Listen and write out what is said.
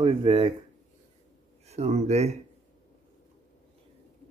I'll be back someday.